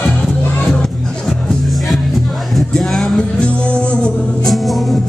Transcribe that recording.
Got me doing what you want.